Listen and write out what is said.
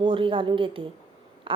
मोहरी घालून घेते.